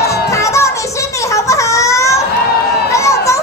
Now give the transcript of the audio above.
卡到你心里好不好？还有。